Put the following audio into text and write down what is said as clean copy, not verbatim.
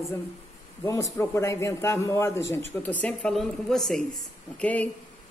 Vamos procurar inventar moda, gente, que eu tô sempre falando com vocês, ok?